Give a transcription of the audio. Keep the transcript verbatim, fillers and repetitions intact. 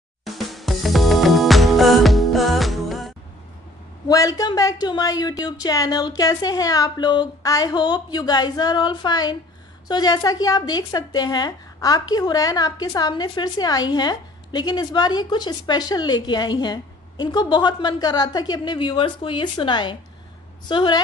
Welcome back to my YouTube channel. कैसे हैं आप लोग? I hope you guys are all fine. So जैसा कि आप देख सकते हैं, आपकी हुरैन आपके सामने फिर से आई हैं, लेकिन इस बार ये कुछ स्पेशल लेके आई हैं। इनको बहुत मन कर रहा था कि अपने व्यूअर्स को ये सुनाएं। सो, हुरैन।